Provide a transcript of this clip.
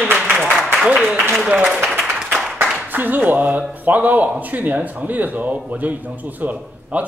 谢谢。所以那个，其实我华高网去年成立的时候我就已经注册了，然后。